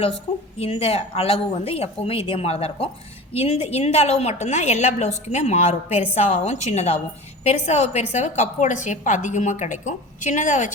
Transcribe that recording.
ப்ளவுஸ்க்கும் இந்த அளவு வந்து எப்போவுமே இதே மாதிரி தான் இருக்கும். இந்த அளவு மட்டும்தான் எல்லா ப்ளவுஸ்க்குமே மாறும். பெருசாகவும் சின்னதாகவும். பெருசாக பெருசாக கப்போட ஷேப் அதிகமாக கிடைக்கும். சின்னதாக வச்சு.